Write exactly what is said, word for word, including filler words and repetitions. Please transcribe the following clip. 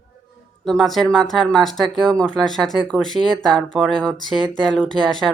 তো মাছের মাথার মাছটাকেও মশলার সাথে কষিয়ে তারপরে হচ্ছে তেল উঠে আসার।